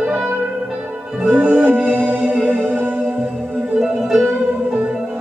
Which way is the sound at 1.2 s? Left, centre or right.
Right.